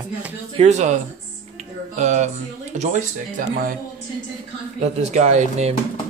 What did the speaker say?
Here's a joystick that this guy named